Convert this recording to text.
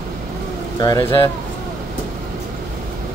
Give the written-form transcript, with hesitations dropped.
Try it, Isaiah.